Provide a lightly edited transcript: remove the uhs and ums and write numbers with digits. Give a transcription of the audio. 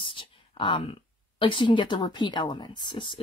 Like, so you can get the repeat elements.